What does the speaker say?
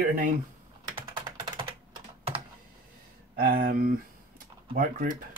Name, workgroup.